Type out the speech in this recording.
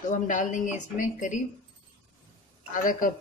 तो हम डाल देंगे इसमें करीब आधा कप।